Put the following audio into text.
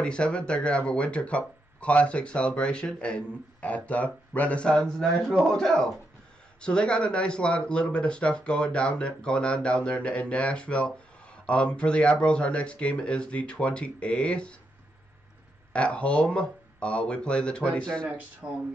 27th, they're going to have a Winter Cup Classic celebration and at the Renaissance Nashville Hotel. So they got a nice little bit of stuff going on down there in Nashville. For the Admirals, our next game is the 28th at home. We play the 20. That's our next home.